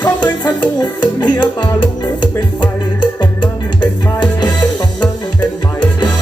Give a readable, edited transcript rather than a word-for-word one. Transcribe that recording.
ก็ไม่สนุกเมียตาลูกเป็นไฟต้องนั่งเป็นใบต้องนั่งเป็นใบ